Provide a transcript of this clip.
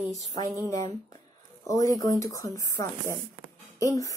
Is finding them, or is he going to confront them? In